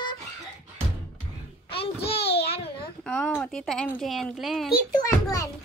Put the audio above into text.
MJ, I don't know. Oh, Tita MJ and Glenn. Tito and Glenn.